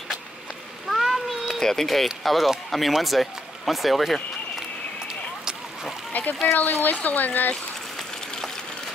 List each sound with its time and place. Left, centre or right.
0.9 s a sound: centre
1.6 s speech: centre
6.1 s speech: left